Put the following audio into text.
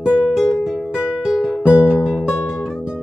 (no speech)